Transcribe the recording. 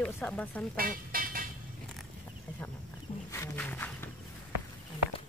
Sa ba santang ay sama. Ana.